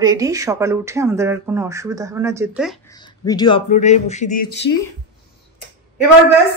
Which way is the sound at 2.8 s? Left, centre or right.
Centre.